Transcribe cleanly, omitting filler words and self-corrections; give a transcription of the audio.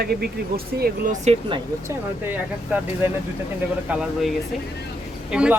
আগে বিক্রি করছি, এগুলো সেট নাই, বুঝছেন? হয়তো এক একটা ডিজাইনের দুইটা তিনটা করে কালার রয়ে গেছে। এগুলো।